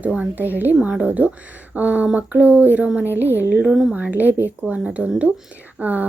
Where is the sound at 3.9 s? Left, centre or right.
Right.